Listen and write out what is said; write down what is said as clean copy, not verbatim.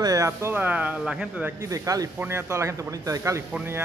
A toda la gente de aquí de California, toda la gente bonita de California.